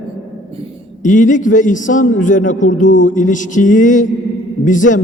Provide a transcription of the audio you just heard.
iyilik ve ihsan üzerine kurduğu ilişkiyi bize.